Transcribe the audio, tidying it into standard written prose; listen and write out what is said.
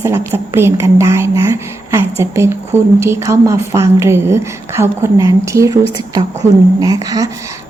สลับสับเปลี่ยนกันได้นะ อาจจะเป็นคุณที่เข้ามาฟังหรือเขาคนนั้นที่รู้สึกต่อคุณนะคะ